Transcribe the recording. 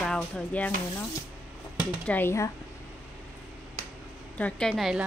Vào thời gian rồi nó bị trầy ha. Rồi cây này là.